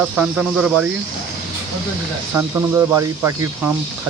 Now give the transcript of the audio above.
শান্তনুদার বাড়ি, শান্তনুদার বাড়ি পাখির ফার্ম।